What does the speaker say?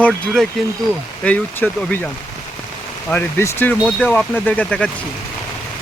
শহর জুড়ে কিন্তু এই উচ্ছেদ অভিযান, আর বৃষ্টির মধ্যেও আপনাদেরকে দেখাচ্ছি।